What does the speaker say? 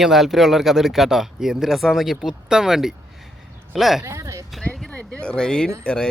താല്പര്യമുള്ളവർക്ക് അത് എടുക്കാട്ടോ. എന്ത് രസമാണെന്നൊക്കെ, പുത്തൻ വണ്ടി അല്ലേ?